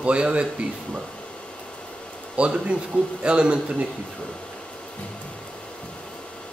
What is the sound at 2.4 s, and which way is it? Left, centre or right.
Speech, right.